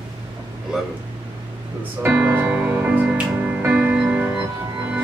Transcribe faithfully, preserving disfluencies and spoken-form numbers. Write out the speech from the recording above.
Eleven. For the song.